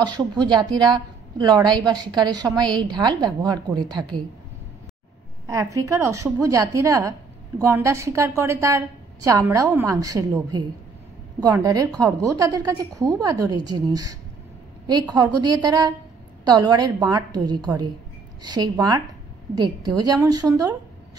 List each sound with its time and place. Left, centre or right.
0.0 s a woman's voice: centre
5.5 s a woman's voice: centre